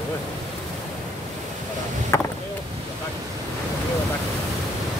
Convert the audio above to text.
Todo eso. Para bloqueo y ataque, bloqueo, ataque.